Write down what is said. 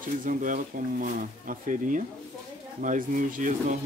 Utilizando ela como uma feirinha, mas nos dias normais.